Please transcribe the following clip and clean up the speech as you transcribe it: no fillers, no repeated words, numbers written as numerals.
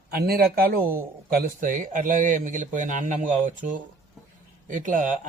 అన్ని రకాలు కలుస్తాయి. అట్లాగే మిగిలిపోయిన అన్నం కావచ్చు, ఇట్లా.